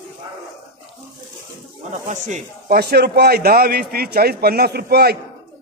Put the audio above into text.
500. 500 रुपये, 10, 20, 30, 40, 50 रुपये.